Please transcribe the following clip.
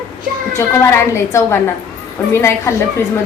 चकोबार आणलंय चौघांना, पण मी नाही खाल्लं फ्रीजमध्ये.